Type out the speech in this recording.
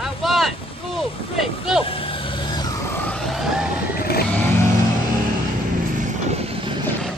One, two, three, go！